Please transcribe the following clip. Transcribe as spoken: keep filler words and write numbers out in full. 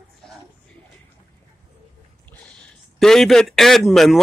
David Edmond.